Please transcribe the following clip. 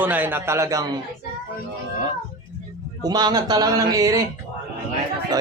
Tunay na talagang umangat talaga ng ere. So,